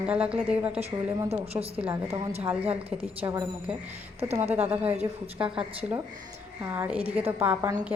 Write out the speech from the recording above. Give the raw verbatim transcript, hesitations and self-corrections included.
ঠান্ডা লাগলে দেখবে একটা শরীরের মধ্যে অস্বস্তি লাগে, তখন ঝাল ঝাল খেতে ইচ্ছা করে মুখে। তো তোমাদের দাদাভাই যে ফুচকা খাচ্ছিলো, আর এদিকে তো পাপানকে।